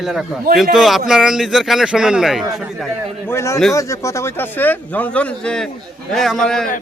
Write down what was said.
কিন্তু আপনারা নিজের কানে শোনেন নাই? মহিলারা কয় যে কথা কইতাছে জন জন যে এ আমার।